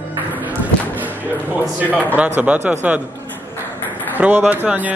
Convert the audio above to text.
Raca baca sad. Prvo bacanje.